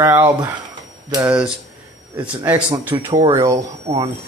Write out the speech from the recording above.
Traub does, it's an excellent tutorial on